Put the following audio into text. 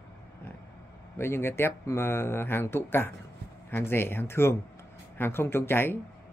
Đấy. Với những cái tép mà hàng tụ cản, hàng rẻ, hàng thường, hàng không chống cháy.